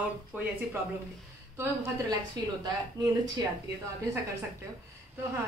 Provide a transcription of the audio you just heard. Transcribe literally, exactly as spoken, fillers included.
कोई ऐसी प्रॉब्लम के, तो हमें बहुत रिलैक्स फील होता है, नींद अच्छी आती है। तो आप ऐसा कर सकते हो। तो हाँ।